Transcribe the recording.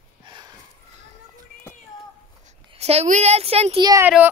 Seguite il sentiero.